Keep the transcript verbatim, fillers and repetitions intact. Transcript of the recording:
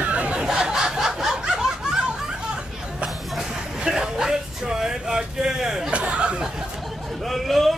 Now let's try it again. The Lone